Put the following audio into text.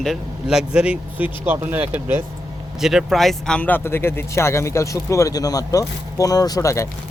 Luxury switch কটনের একটা dress, যেটার প্রাইস আমরা আপনাদেরকে দিচ্ছি আগামীকাল শুক্রবারের জন্য মাত্র 1500 টাকায়।